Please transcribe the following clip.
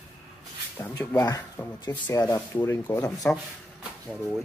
8,3 triệu cho một chiếc xe đạp touring có giảm sóc và đối.